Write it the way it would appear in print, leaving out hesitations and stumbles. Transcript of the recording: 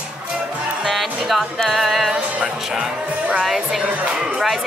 And then he got the Rising.